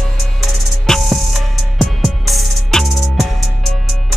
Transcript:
(no speech)